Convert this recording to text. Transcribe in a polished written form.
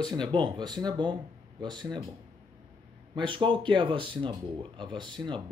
Vacina é bom? Vacina é bom, vacina é bom. Mas qual que é a vacina boa? A vacina